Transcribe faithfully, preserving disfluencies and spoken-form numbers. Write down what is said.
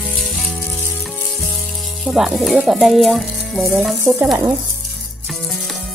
Các bạn cứ ướp ở đây mười mười lăm phút các bạn nhé.